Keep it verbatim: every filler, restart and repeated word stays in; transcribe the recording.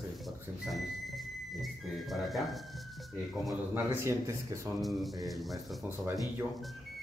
cuatrocientos años este, para acá, eh, como los más recientes, que son el maestro Alfonso Vadillo,